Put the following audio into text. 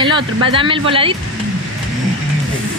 El otro, va, dame el voladito.